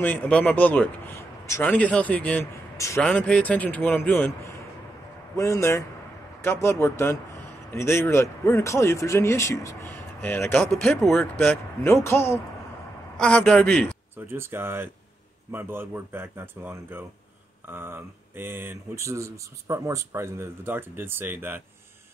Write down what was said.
Me about my blood work. Trying to get healthy again, trying to pay attention to what I'm doing. Went in there, got blood work done, and they were like, we're going to call you if there's any issues. And I got the paperwork back, no call, I have diabetes. So I just got my blood work back not too long ago, and which is more surprising that the doctor did say that.